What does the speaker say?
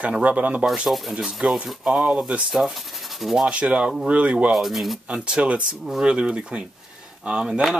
Kind of rub it on the bar soap and just go through all of this stuff, wash it out really well. I mean, until it's really, really clean. And then